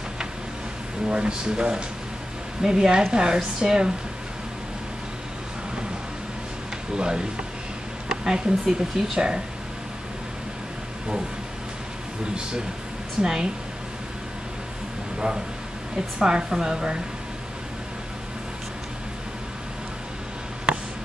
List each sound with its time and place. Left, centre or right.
1.0 s speech: right
7.0 s speech: right
12.4 s speech: right
15.1 s speech: right